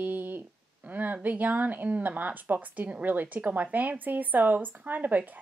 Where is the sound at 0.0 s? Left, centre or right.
Right.